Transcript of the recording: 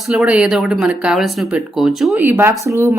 లో కూడా ఏదో ఒకటి మనకు కావాల్సినవి పెట్టుకోవచ్చు. ఈ బాక్సులు.